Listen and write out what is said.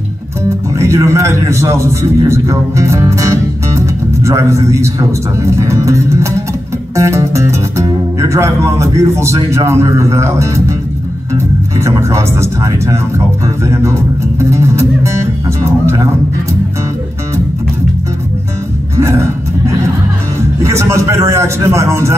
I need you to imagine yourselves a few years ago, driving through the East Coast up in Canada. You're driving along the beautiful St. John River Valley. You come across this tiny town called Perth Andover. That's my hometown. Yeah. You get a much better reaction in my hometown.